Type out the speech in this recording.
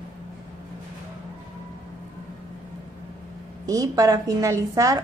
Y para finalizar,